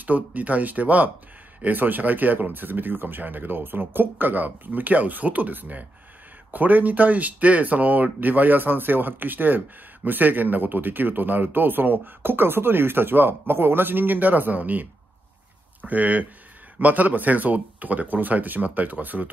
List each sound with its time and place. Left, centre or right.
0.0 s speech: right